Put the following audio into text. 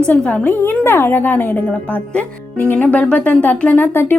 And family, இந்த அழகான இடங்களை பார்த்து நீங்கள் என்ன பெல் பட்டன் தட்டலைன்னா தட்டி.